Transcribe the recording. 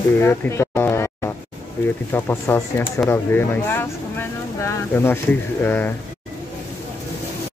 Eu ia tentar passar assim a senhora ver, mas Vasco, mas não dá. Eu não achei. É.